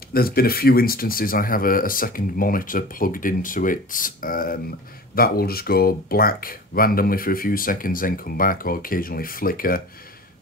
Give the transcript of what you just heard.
There's been a few instances I have a second monitor plugged into it. That will just go black randomly for a few seconds, then come back, or occasionally flicker.